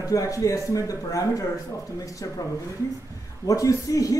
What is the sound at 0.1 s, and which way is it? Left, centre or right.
Speech, left.